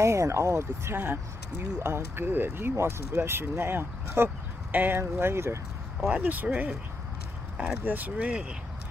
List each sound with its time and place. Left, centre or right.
0.0 s speech: right
0.9 s speech: right
6.0 s speech: right
7.5 s speech: centre
7.8 s speech: right